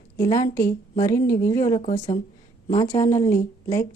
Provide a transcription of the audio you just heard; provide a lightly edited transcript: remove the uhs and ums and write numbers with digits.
ఇలాంటి మరిన్ని వీడియోల కోసం మా ఛానల్ని లైక్.